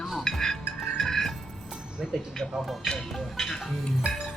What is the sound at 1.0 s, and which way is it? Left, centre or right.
Music, centre.